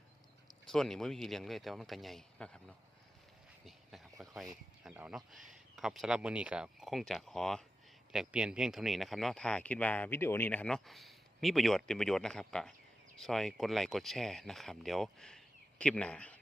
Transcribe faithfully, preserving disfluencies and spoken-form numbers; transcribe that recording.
ส่วนนี้ไม่มีพี่เลี้ยงเลยแต่ว่ามันก็ใหญ่นะครับเนาะ นี่นะครับค่อยๆหั่นเอาเนาะ ครับสำหรับวันนี้ก็คงจะขอ แลกเปลี่ยนเพียงเท่านี้นะครับเนาะถ้าคิดว่าวิดีโอนี้นะครับเนาะ มีประโยชน์เป็นประโยชน์นะครับก็ ซอยกดไลค์กดแชร์นะครับ เดี๋ยว คลิปหน้า